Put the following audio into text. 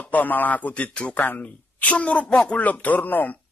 Malah aku didukani. Sumurupa kula Durna.